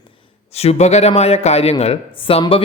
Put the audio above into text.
ശുഭകരമായ കാര്യങ്ങൾ.